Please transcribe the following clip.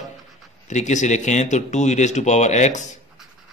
तरीके से लिखें तो 2 e raise to power x।